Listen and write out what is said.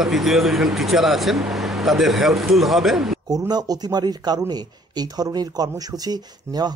Physical education teacher আছেন, তাদের helpful হবে। করোনা অতিমারির কারণে এই ধরনের কর্মসূচি নেওয়া।